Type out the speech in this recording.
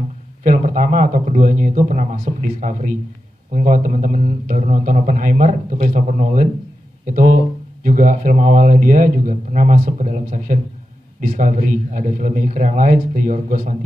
Film pertama atau keduanya itu pernah masuk Discovery. Mungkin kalau teman-teman baru nonton Oppenheimer, itu Christopher Nolan, itu juga film awalnya dia juga pernah masuk ke dalam section Discovery. Ada filmmaker yang lain seperti Yorgos.